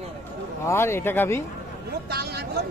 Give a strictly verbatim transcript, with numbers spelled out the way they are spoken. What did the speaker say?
আর এটা গাভী?